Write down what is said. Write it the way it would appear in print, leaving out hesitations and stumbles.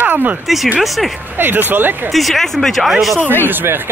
Het is hier rustig. Hé, dat is wel lekker. Het is hier echt een beetje uitstorm. Heel dat is weg.